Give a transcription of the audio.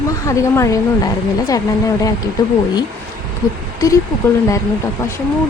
അധികം മഴയൊന്നും ഉണ്ടായിരുന്നില്ല. ചേട്ടൻ എന്നെ അവിടെ ആക്കിയിട്ട് പോയി. ഒത്തിരി പൂക്കളുണ്ടായിരുന്നു കേട്ടോ. പക്ഷെ.